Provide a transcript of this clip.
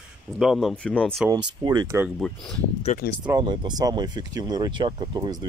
В данном финансовом споре, как бы, как ни странно, это самый эффективный рычаг, который.